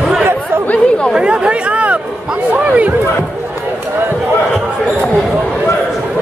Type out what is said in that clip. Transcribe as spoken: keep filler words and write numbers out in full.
Where he going? Hurry up, hurry up. I'm sorry.